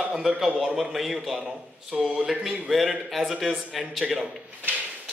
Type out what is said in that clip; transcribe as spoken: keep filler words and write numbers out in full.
अंदर का वार्मर नहीं उतार रहा हूँ। So let me wear it as it is and check it out.